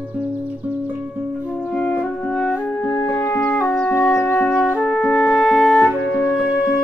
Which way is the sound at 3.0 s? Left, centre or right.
Left.